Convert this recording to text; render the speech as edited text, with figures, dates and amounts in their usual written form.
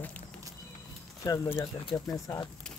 चल लो जा करके अपने साथ।